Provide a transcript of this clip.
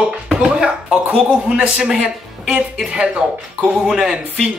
Coco her. Og Coco, hun er simpelthen 1,5 år. Coco, hun er en fin